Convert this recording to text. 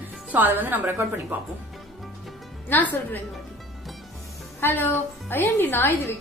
So அதை வந்து நம்ம ரெக்கார்ட் பண்ணி பார்ப்போம். நான் சொல்றேன் இந்த வாட்டி. ஹலோ, ஐயா, நான் இது.